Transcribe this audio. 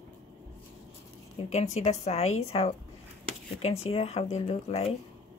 You can see the size, how you can see how they look like.